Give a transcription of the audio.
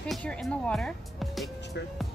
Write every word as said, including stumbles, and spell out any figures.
Picture in the water. Picture.